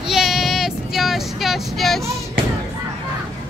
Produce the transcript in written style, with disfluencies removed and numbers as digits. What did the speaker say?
Yes, Josh, Josh, Josh.